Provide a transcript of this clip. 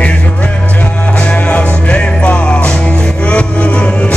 Is rent a house, stay far. Ooh.